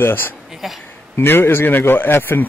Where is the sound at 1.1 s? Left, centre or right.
Left.